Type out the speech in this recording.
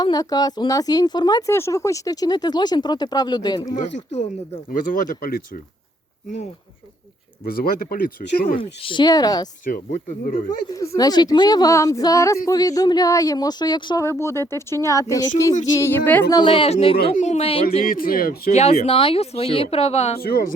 Наказ. У нас є інформація, що ви хочете вчинити злочин проти прав людини. Інформацію хто вам надав? Визивайте поліцію. Ну, Визивайте поліцію. Що Чого ви ви? мовчите? Ще раз. Все, будьте здорові. Ну давайте визивайте. Значить, ми Чого ви мовчите? вам зараз Боїтеся, що? повідомляємо, що якщо ви будете вчиняти якісь Якщо ми вчиняємо, дії без належних Прокуратура, документів, Поліція, все я є. знаю свої Все. права. Все.